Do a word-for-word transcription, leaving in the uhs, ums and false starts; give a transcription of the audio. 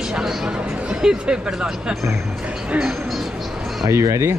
Perdón. Are you ready?